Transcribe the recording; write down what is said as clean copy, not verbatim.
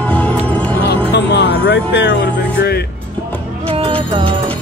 Oh, come on. Right there would have been great. Bravo.